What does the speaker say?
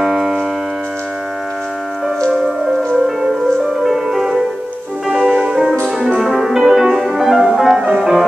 (no speech)